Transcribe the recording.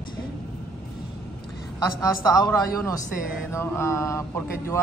Hasta ahora yo no sé, ¿no? Porque yo